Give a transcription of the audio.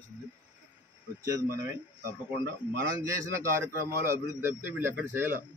వచ్చేది మనమే. తప్పకుండా మనం చేసిన కార్యక్రమాలు అభివృద్ధి తప్పితే వీళ్ళు ఎక్కడ చేయలే.